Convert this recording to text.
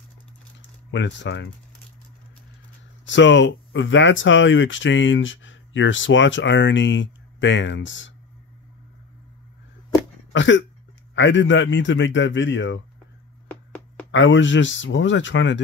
When it's time. So that's how you exchange your Swatch Irony bands. I did not mean to make that video. I was just, what was I trying to do?